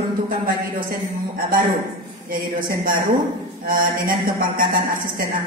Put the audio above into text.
Peruntukan bagi dosen baru. Jadi dosen baru dengan kepangkatan asisten.